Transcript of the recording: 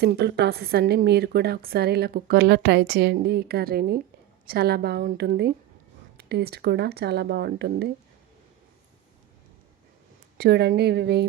Simple process అండి. మీరు కూడా ఒకసారి ఇలా కుక్కర్లో ట్రై చేయండి ఈ కర్రీని, చాలా బాగుంటుంది, టేస్ట్ కూడా చాలా బాగుంటుంది. చూడండి, ఇవి.